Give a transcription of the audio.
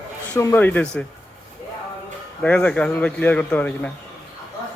সুন্দর হিট হয়েছে, দেখা যাক রাসেল ভাই ক্লিয়ার করতে পারে কিনা।